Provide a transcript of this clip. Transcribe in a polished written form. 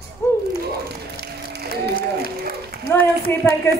Nagyon szépen köszönöm.